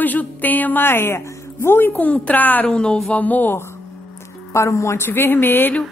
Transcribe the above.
Hoje o tema é: vou encontrar um novo amor? Para o Monte Vermelho